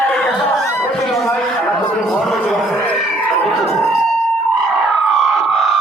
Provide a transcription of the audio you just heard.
పోటీలు ఉన్నాయి. అలా కొంచెం.